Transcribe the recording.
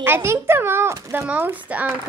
I think the most